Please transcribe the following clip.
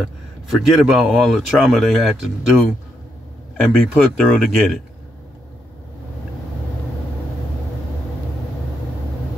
Forget about all the trauma they had to do and be put through to get it.